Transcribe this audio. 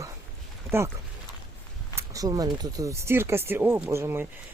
Так. Що в мене тут? Стірка, стірка. О, боже мой.